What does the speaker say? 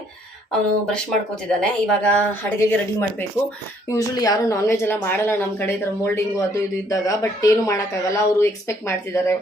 ಅವನು ಬ್ರಷ್ ಮಾಡ್ಕೋತಿದ್ದಾನೆ. ಇವಾಗ ಅಡುಗೆಗೆ ರೆಡಿ ಮಾಡಬೇಕು. ಯೂಶ್ವಲಿ ಯಾರು ನಾನ್ ವೆಜ್ ಎಲ್ಲ ಮಾಡಲ್ಲ ನಮ್ಮ ಕಡೆ, ಈ ಥರ ಮೋಲ್ಡಿಂಗು ಅದು ಇದು ಇದ್ದಾಗ. ಬಟ್ ಏನು ಮಾಡೋಕ್ಕಾಗಲ್ಲ, ಅವರು ಎಕ್ಸ್ಪೆಕ್ಟ್ ಮಾಡ್ತಿದ್ದಾರೆ.